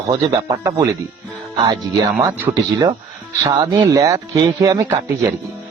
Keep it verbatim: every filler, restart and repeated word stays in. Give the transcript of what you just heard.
সহজে ব্যাপারটা বলে দিই। আজকে আমার ছুটি ছিল, সারাদিন ল্যাদ খেয়ে খেয়ে আমি কাটিয়েছি আর কি।